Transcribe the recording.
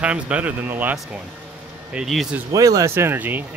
Times better than the last one. It uses way less energy.